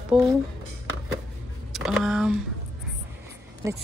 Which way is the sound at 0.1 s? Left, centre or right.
Centre.